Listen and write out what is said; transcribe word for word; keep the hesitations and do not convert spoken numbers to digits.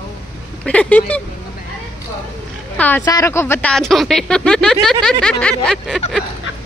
हाँ, सारों को बता दो मैं।